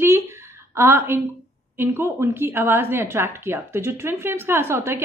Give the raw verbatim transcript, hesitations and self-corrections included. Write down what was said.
इन इनको उनकी आवाज़ ने अट्रैक्ट किया। तो जो ट्विन फ्लेम्स का ऐसा होता है कि।